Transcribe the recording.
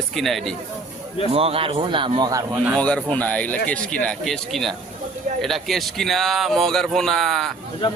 কিনা এটি? মগার হোনা, মগার হোনা। মগার ফোনা এগুলা কেশ কিনা, কেশ কিনা, এটা কেশ কিনা, মগার ফোনা।